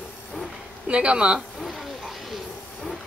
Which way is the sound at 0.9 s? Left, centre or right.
Right.